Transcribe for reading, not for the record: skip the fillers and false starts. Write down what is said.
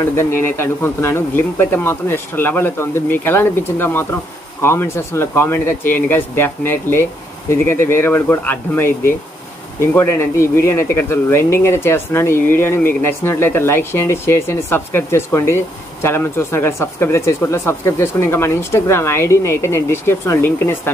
ఉంటుందని నేనైతే అనుకుంటున్నాను. గ్లింప్ అయితే మాత్రం ఎక్స్ట్రా లెవెల్ అయితే ఉంది. మీకు ఎలా అనిపించిందో మాత్రం కామెంట్ సెక్షన్లో కామెంట్ అయితే చేయండి గైస్, డెఫినెట్లీ, ఎందుకంటే వేరే వాళ్ళు కూడా అర్థమైద్ది. ఇంకోటి ఏంటంటే ఈ వీడియోని అయితే ఇక్కడ ఎండింగ్ అయితే చేస్తున్నాను. ఈ వీడియోని మీకు నచ్చినట్లయితే లైక్ చేయండి, షేర్ చేయండి, సబ్స్క్రైబ్ చేసుకోండి. చాలా మంది చూస్తున్నారు కానీ సబ్స్క్రైబ్ అయితే చేసుకోవట్లేదు, సబ్స్క్రైబ్ చేసుకుని ఇంకా మన ఇన్స్టాగ్రామ్ ఐడిని అయితే నేను డిస్క్రిప్షన్లో లింక్ని ఇస్తాను.